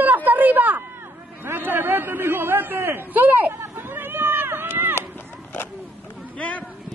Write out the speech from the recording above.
Hasta arriba. Vete, vete, mijo, vete. ¡Sube!